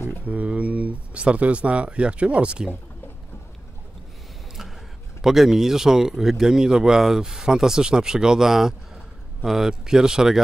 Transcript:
Startując na jachcie morskim. Po Gemini, zresztą Gemini to była fantastyczna przygoda. Pierwsza regata.